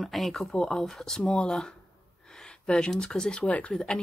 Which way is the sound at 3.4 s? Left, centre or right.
Left.